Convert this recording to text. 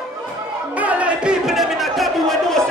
All the people them in a taboo when know.